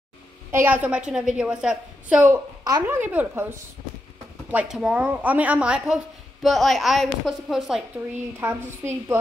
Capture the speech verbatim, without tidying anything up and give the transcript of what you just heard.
Hey guys, welcome back to another video. What's up? So I'm not gonna be able to post like tomorrow. I mean, I might post, but like I was supposed to post like three times this week, but.